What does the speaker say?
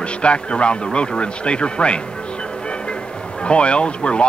Stacked around the rotor and stator frames. Coils were